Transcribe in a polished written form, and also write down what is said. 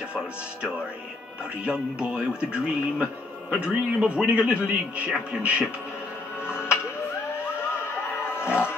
Wonderful story about a young boy with a dream of winning a Little League championship.